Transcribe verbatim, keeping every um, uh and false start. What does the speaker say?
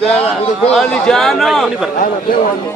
Ali जानो।